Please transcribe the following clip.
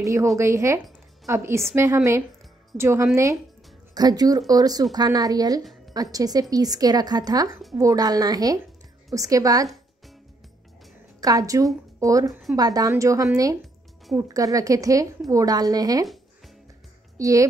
Ready हो गई है। अब इसमें हमें जो हमने खजूर और सूखा नारियल अच्छे से पीस के रखा था वो डालना है। उसके बाद काजू और बादाम जो हमने कूट कर रखे थे वो डालने हैं। ये।